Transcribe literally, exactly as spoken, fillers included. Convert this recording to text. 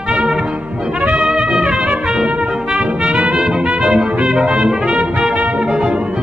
(no speech)